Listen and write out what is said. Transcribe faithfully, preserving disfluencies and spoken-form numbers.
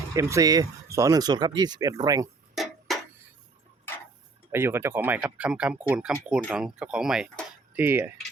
MC สองหนึ่งศูนย์ครับ ยี่สิบเอ็ด แรง ไปอยู่กับเจ้าของใหม่ครับคำคำคูณคำคูณของเจ้าของใหม่ที่